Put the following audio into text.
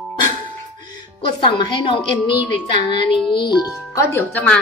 กดสั่งมาให้น้องเอมมี่เลยจ้านี่ ก็เดี๋ยวจะมา